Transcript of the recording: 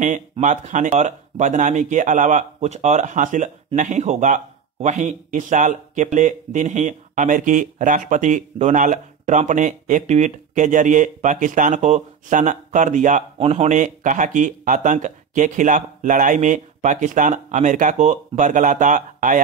मात खाने और बदनामी के अलावा कुछ और हासिल नहीं होगा। वहीं इस साल के पहले दिन ही अमेरिकी राष्ट्रपति डोनाल्ड ट्रंप ने एक ट्वीट के जरिए पाकिस्तान को सन्न कर दिया। उन्होंने कहा कि आतंक के खिलाफ लड़ाई में पाकिस्तान अमेरिका को बरगलाता आया।